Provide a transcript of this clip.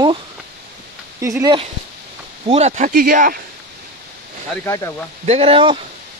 इसलिए पूरा थक ही गया। अरे काटा हुआ। देख रहे हो।